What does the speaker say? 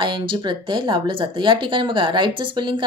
ING प्रत्यय लावलं जातं. या ठिकाणी बघा, राईटचं स्पेलिंग काय?